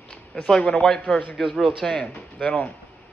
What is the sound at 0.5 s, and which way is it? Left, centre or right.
A man's voice, left.